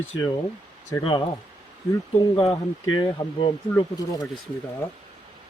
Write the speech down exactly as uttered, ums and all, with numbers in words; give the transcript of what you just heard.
지요. 제가 율동과 함께 한번 불러보도록 하겠습니다.